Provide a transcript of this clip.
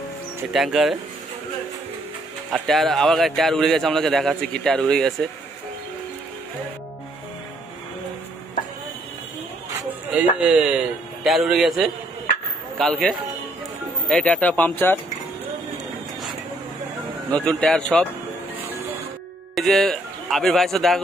এই ট্যাঙ্কারে। আর টায়ার, আবার গাড়ির টায়ার উড়ে গেছে, আপনাকে দেখাচ্ছি কি টায়ার উড়ে গেছে। এই যে টায়ার উড়ে গেছে কালকে। এই টায়ারটা পাংচার, নতুন টায়ার সব। এই যে আবির ভাইয়ের সাথে দেখা।